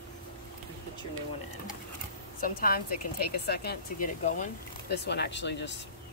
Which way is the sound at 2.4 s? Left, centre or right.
Left.